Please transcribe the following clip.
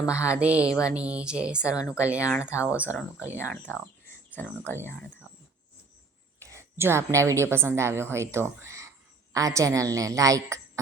મહાદેવની જય. સર્વનું કલ્યાણ થાઓ, સર્વનું કલ્યાણ થાઓ, સર્વનું કલ્યાણ થાઓ. જો આપને આ વિડીયો પસંદ આવ્યો હોય તો આ ચેનલને લાઈક.